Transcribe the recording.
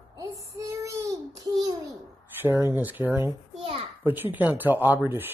It's sharing caring. Sharing is caring? Yeah. But you can't tell Aubree to